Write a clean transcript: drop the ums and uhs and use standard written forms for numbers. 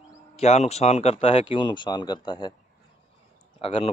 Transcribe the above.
क्या नुकसान करता है, क्यों नुकसान करता है। अगर।